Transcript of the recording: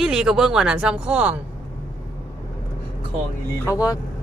อีหลีก็เบิ่งว่านั่นซ้ำคลอง คลองอีหลี เขาบ่